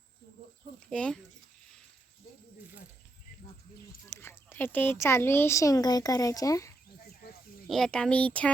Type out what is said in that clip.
ते तर ते चालू आहे शेंगा करायच्या. हे आता आम्ही छान.